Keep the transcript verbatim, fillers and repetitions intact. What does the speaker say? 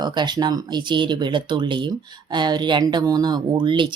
കഷ്ണം ഇച്ചിരി വെളുത്തുള്ളിയും ഒരു രണ്ട് മൂന്ന് ഉള്ളി.